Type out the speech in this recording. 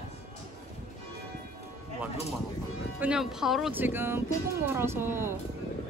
완전 바삭한데? 왜냐면 바로 지금 뽑은 거라서.